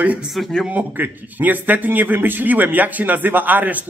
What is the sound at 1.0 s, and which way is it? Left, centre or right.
A man's voice, right.